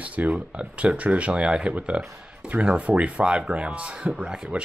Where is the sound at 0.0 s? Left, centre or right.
Right.